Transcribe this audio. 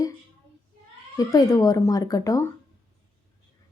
இப்போ இது ஓரமாக இருக்கட்டும்.